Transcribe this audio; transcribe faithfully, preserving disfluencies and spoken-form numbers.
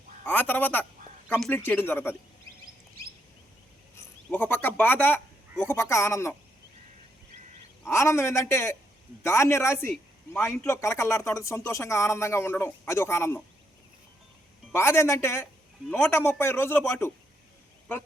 ఆ తర్వాత కంప్లీట్ చేయడం జరుగుతుంది. ఒక పక్క బాధ, ఒక పక్క ఆనందం. ఆనందం ఏంటంటే ధాన్య రాశి మా ఇంట్లో కలకల్లాడుతూ ఉంటుంది, సంతోషంగా ఆనందంగా ఉండడం, అది ఒక ఆనందం. బాధ ఏంటంటే నూట ముప్పై రోజుల పాటు.